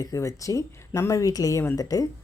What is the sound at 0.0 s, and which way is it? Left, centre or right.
Speech, left.